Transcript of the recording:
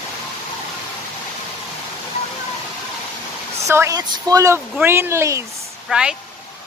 So it's full of green leaves, right?